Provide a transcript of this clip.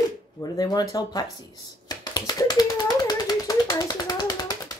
What do they want to tell Pisces? This could be your own energy too, Pisces. I don't know.